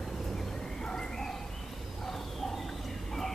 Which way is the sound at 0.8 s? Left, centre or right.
Centre.